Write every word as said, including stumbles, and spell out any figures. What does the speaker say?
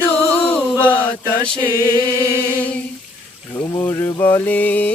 বাতাসে ভ্রমর বলে।